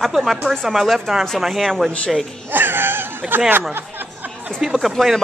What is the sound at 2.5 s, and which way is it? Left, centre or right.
Speech, right.